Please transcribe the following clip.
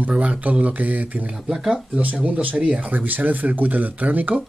Comprobar todo lo que tiene la placa. Lo segundo sería revisar el circuito electrónico.